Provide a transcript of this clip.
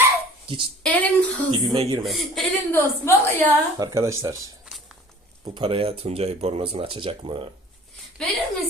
Geç Elimde olsun. dibime girme. Elimde olsun baba ya. Arkadaşlar, bu paraya Tuncay bornozunu açacak mı? Verir misin?